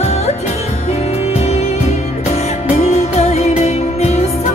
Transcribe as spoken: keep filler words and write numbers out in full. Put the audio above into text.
天邊，你帶領了。